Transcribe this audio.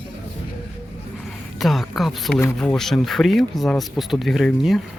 Так, капсули Wash and Free. Зараз по 102 гривні.